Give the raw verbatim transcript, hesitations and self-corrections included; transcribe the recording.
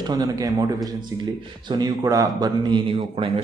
ಎಷ್ಟೊಂದು ಜನಕ್ಕೆ ಮೋಟಿವೇಶನ್ ಸಿಗಲಿ. ಸೊ ನೀವು ಕೂಡ ಬನ್ನಿ, ನೀವು ಕೂಡ ಇನ್ವೆಸ್ಟ್.